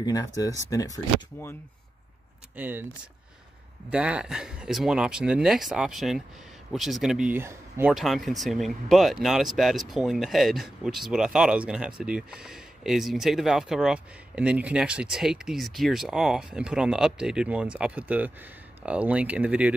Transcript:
You're gonna have to spin it for each one. And that is one option. The next option, which is gonna be more time consuming, but not as bad as pulling the head, which is what I thought I was gonna have to do, is you can take the valve cover off, and then you can actually take these gears off and put on the updated ones. I'll put the link in the video.